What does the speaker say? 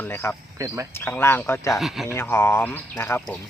เลยครับ เผ็ดไหม ข้างล่างก็จะมีหอมนะครับผม